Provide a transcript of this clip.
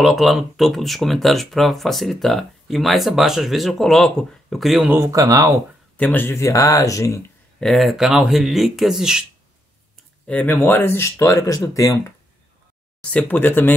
Coloco lá no topo dos comentários para facilitar. E mais abaixo, às vezes eu coloco, eu criei um novo canal, temas de viagem, canal Relíquias, Memórias Históricas do Tempo. Se puder também.